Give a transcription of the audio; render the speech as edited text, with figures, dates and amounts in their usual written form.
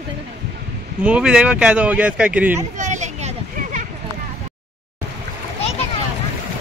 मुंह भी देखो कैसा हो गया इसका ग्रीन।